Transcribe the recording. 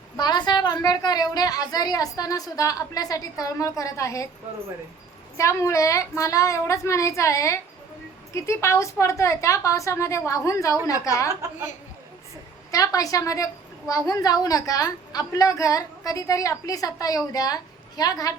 बाळासाहेब आंबेडकर एवढे आजारी असताना सुद्धा आपल्यासाठी तळमळ करत आहेत. बरोबर आहे. त्यामुळे मला एवढंच म्हणायचं आहे, किती पाऊस पडतोय त्या पावसामध्ये वाहून जाऊ नका, त्या पैशामध्ये वाहून जाऊ नका. आपलं घर कधीतरी आपली सत्ता येऊ द्या. ह्या घाट.